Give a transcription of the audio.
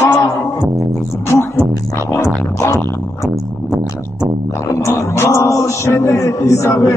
Шенэ.